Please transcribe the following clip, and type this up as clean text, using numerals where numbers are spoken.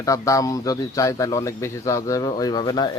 এটার দাম যদি চাই তাহলে অনেক বেশি চাওয়া যাবে, ওইভাবে না।